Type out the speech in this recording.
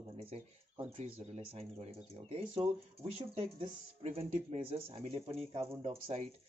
भन्ने चाहिँ कन्ट्रिजहरूले साइन गरेको थियो। Okay, so we should take this preventive measures. हामीले पनि कार्बन डाइअक्साइड।